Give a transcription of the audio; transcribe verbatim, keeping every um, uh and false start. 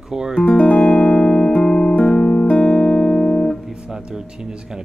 Chord, B flat thirteen. This is kind of